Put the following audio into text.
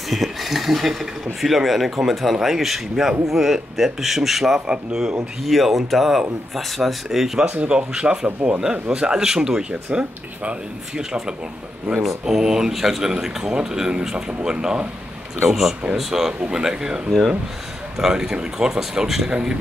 Und viele haben ja in den Kommentaren reingeschrieben, ja Uwe, der hat bestimmt Schlafapnoe und hier und da und was weiß ich. Du warst ja sogar auch im Schlaflabor, ne? Du hast ja alles schon durch jetzt, ne? Ich war in 4 Schlaflaboren bereits. Genau. Und ich halte sogar den Rekord in dem Schlaflabor in Nahe. Das ist bei uns da oben in der Ecke. Ja. Da halte ich den Rekord, was die Lautstärke angeht.